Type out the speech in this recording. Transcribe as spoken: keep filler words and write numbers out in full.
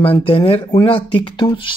Mantener una actitud.